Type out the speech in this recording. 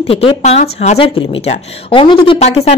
থেকে 5000 কিলোমিটার। অন্যদিকে পাকিস্তান।